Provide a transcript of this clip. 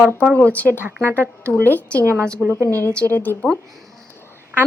পরপর হচ্ছে ঢাকনাটা তুলে চিংড়ি মাছগুলোকে নেড়ে চেড়ে দিব।